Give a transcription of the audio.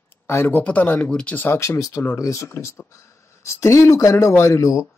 ఆయన గొప్పతనాన్ని గురించి సాక్ష్యం ఇస్తున్నాడు యేసుక్రీస్తు. స్త్రీలు కనిన వారిలో